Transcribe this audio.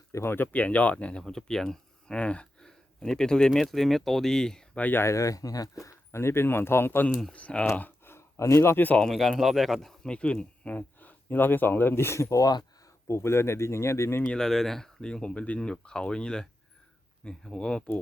เดี๋ยวผมจะเปลี่ยนยอดเนี่ยเดี๋ยวผมจะเปลี่ยน อันนี้เป็นทุเรียนเม็ดทุเรียนเม็ดโตดีใบใหญ่เลยนี่ฮะอันนี้เป็นหมอนทองต้น อันนี้รอบที่สองเหมือนกันรอบแรกก็ไม่ขึ้นนะนี่รอบที่สองเริ่มดี เพราะว่าปลูกไปเลยเนี่ยดินอย่างเงี้ยดินไม่มีอะไรเลยนะดินของผมเป็นดินแบบเขาอย่างนี้เลย นี่ผมก็มาปลูก